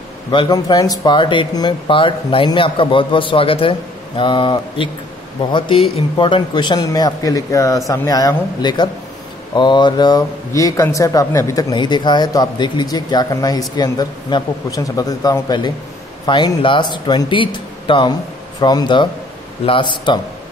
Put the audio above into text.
Welcome friends, part 8 में, part 9 में आपका बहुत बहुत स्वागत है। एक बहुत ही इम्पोर्टेंट क्वेश्चन मैं आपके सामने आया हूँ लेकर, और ये कंसेप्ट आपने अभी तक नहीं देखा है तो आप देख लीजिए क्या करना है इसके अंदर। मैं आपको क्वेश्चन बता देता हूँ। पहले find last 20th term from the last term.